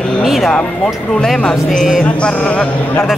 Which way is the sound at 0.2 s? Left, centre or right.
Centre.